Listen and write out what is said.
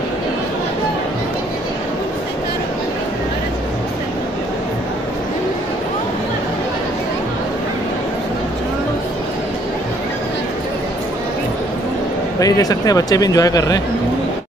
भाई देख सकते हैं बच्चे भी इंजॉय कर रहे हैं।